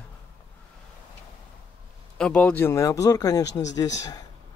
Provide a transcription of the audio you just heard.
Обалденный обзор, конечно, здесь.